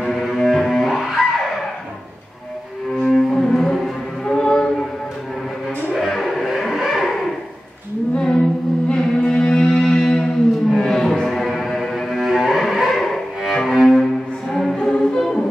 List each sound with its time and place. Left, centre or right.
0.0 s double bass: centre
3.1 s a sound: centre
5.9 s a sound: centre
8.2 s music: centre
10.7 s cello: centre
14.5 s music: centre